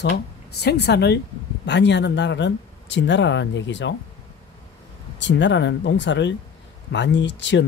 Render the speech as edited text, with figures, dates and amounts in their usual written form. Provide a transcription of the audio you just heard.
생산을 많이 하는 나라는 진나라라는 얘기죠. 진나라는 농사를 많이 지었.